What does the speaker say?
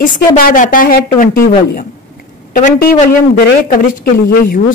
इसके बाद आता है 20 volume. 20 volume grey coverage के लिए यूज।